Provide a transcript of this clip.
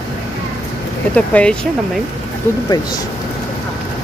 Esto es peixe também, tudo peixe.